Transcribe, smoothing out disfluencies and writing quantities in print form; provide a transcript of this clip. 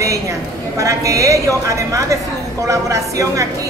Para que ellos, además de su colaboración aquí,